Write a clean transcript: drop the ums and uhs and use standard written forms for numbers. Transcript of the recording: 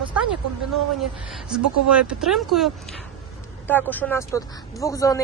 Стані, комбіновані з боковою підтримкою. Також у нас тут двохзонний.